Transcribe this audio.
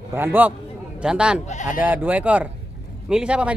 Bahan box jantan ada 2 ekor. Milih siapa Mas?